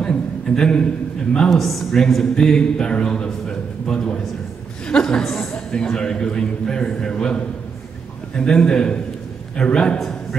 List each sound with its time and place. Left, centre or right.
0.0 s a man's voice: centre
1.6 s a man's voice: centre
3.4 s a sound: centre
4.8 s a man's voice: centre
5.7 s a man's voice: centre